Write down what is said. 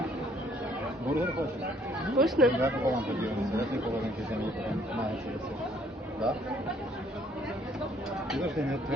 Бургер хочеш? Вкусно? Давай пополам поділимося. Я три половинки з'їм, і потім нагетси їсиш. Да? Підожди, не.